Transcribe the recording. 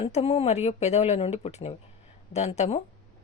దంతము మరియు పెదవుల నుండి పుట్టినవి. దంతము.